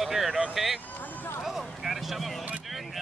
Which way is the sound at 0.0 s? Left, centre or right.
Centre.